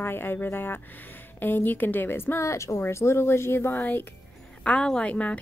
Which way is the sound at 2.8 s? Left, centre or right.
Left.